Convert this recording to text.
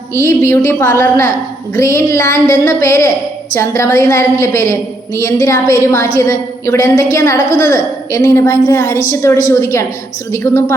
ഈ beauty പാർലറിന് Greenland എന്ന പേര്, ചന്ദ്രമതി എന്നായിരുന്നില്ലേ പേര്? നീ എന്തിനാ പേര് മാറ്റിയത്? ഇവിടെ എന്തൊക്കെയാ നടക്കുന്നത് എന്നിങ്ങനെ ഭയങ്കര അരിശത്തോടെ ചോദിക്കുകയാണ്. ശ്രുതിക്കൊന്നും.